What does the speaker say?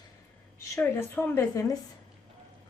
Şöyle son bezemiz.